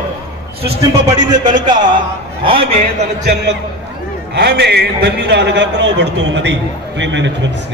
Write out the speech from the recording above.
సృష్టింపబడింది కనుక ఆమె తన జన్మ ఆమె ధన్యురాలుగా పిలువబడుతూ ఉన్నది. ప్రియమైనటువంటి.